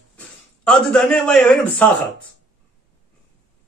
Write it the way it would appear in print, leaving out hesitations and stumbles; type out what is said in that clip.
Adı da ne vay efendim sakat.